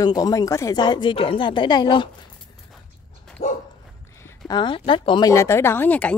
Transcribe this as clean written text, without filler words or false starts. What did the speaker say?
Đường của mình có thể di chuyển ra tới đây luôn. Đó, đất của mình là tới đó nha cả.